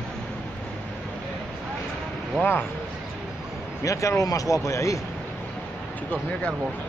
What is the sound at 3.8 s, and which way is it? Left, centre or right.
Speech, left.